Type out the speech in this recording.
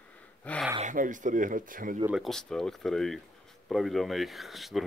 Navíc tady je hned vedle kostel, který v pravidelných čtvrt.